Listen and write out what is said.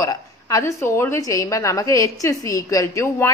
അത് സോൾവ് ചെയ്യുമ്പോൾ നമുക്ക് h is equal to 1.